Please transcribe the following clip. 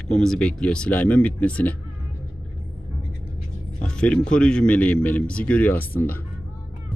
Çıkmamızı bekliyor, slime'ın bitmesini. Aferin koruyucu meleğim benim. Bizi görüyor aslında.